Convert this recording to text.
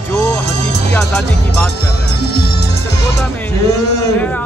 जो हकीकी आज़ादी की बात कर रहा है। सरगोधा में।